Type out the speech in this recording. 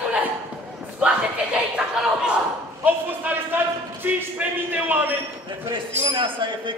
Scoate-te de aici, că nu omor! Au fost arestați 15.000 de oameni! Represiunea s-a efectuat.